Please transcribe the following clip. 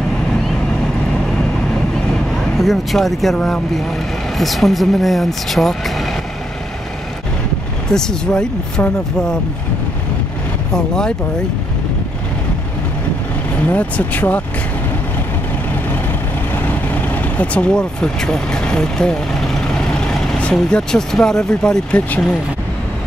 We're going to try to get around behind it. This one's a Menands truck. This is right in front of our library. And that's a truck. That's a Waterford truck right there. So we got just about everybody pitching in.